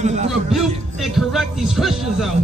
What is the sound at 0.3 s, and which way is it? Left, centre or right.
Music, centre.